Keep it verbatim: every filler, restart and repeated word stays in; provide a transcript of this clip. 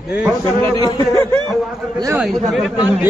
बहुत सारे लोग कहते हैं और आकर के छठ पूजा करते हैं।